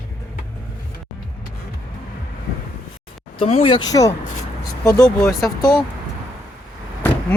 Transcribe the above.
Тому, якщо сподобалось авто,